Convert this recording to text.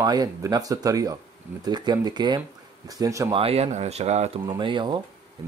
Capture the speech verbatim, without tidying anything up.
معين بنفس الطريقة، من تاريخ كام لكام، extension معين. أنا شغال على تمنمية اهو.